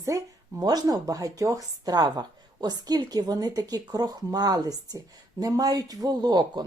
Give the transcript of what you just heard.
Можна в багатьох стравах, оскільки вони такі крохмалисті, не мають волокон.